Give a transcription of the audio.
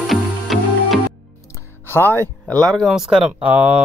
Hi, എല്ലാവർക്കും നമസ്കാരം.